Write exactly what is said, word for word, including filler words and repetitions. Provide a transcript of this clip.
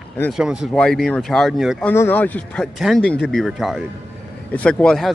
And then someone says, why are you being retarded? And you're like, oh, no, no, I was just pretending to be retarded. It's like, well, it has